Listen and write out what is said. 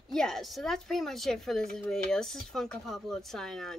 Yeah, so that's pretty much it for this video. This is Funko Popload signing out.